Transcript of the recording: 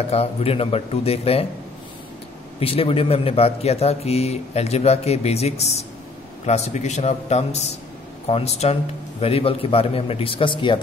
का video number 2 देख रहे हैं। पिछले वीडियो में हमने बात किया था कि अलजेब्रा के basics, classification of terms, constant, variable के बारे में हमने डिस्कस किया।